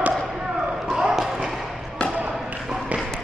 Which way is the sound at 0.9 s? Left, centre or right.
Centre.